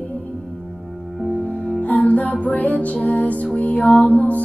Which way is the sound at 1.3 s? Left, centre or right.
Left.